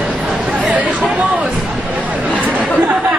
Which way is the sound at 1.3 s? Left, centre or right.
Right.